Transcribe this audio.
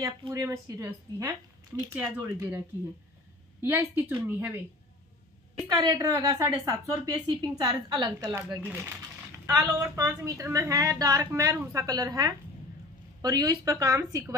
या पूरे में सिरोस्की है, नीचे या झोली दे रखी है, या इसकी चुन्नी है वे। इसका रेट रहेगा 750 रुपये, शिपिंग चार्ज अलग तै लागेगी वे। All over 5 metre में है, डार्क मैरून सा कलर है और यो इस पर काम सीक्वेंस।